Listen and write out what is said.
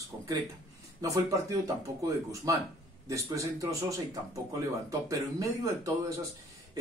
Concreta. No fue el partido tampoco de Guzmán. Después entró Sosa y tampoco levantó, pero en medio de todas esas